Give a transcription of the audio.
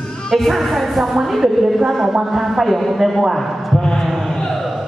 Ɛsiane sɛ nsɛmmɔne bebree koraa na wɔaka afa yɛn ho mɛboa a. Paa.